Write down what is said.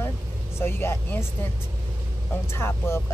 So you got instant on top of